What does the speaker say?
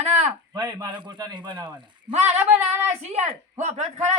ના. ભાઈ, મારે ગોટા નહીં બનાવવાના. મારે બનાવવાના છે યાર, હોભળો જ ખરા.